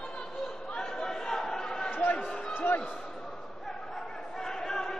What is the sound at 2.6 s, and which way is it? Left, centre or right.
Basketball bounce, left.